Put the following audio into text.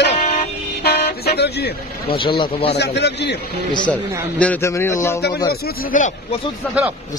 9000 جنيه. ما شاء الله تبارك الله. 9000 جنيه. بالسلام. 82 اللهم بارك. وصلوا 9000، وصلوا 9000.